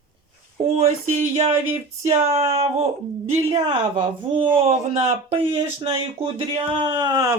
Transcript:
Ось і я вівця білява, вовна, пишна і кудрява.